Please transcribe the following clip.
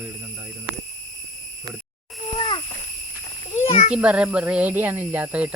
വീടിനുണ്ടായിരുന്നത്. എനിക്ക് റേഡിയാണ് ഇല്ലാത്തത് കേട്ടോ.